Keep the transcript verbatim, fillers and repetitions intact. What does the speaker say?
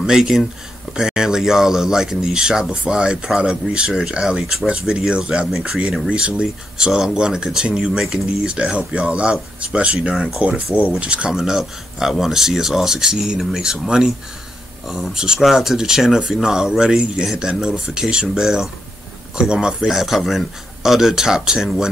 Making. Apparently y'all are liking these Shopify product research AliExpress videos that I've been creating recently. So I'm going to continue making these to help y'all out, especially during quarter four, which is coming up. I want to see us all succeed and make some money. Um, subscribe to the channel if you're not already. You can hit that notification bell. Click on my face. I have covering other top ten winners.